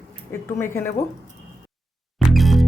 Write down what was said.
একটু মেখে নেব।